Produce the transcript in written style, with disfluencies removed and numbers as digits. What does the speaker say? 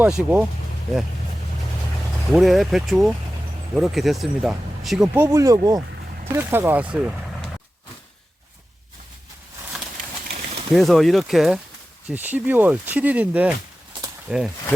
하시고, 예, 올해 배추 이렇게 됐습니다. 지금 뽑으려고 트랙터가 왔어요. 그래서 이렇게 지금 12월 7일인데, 예,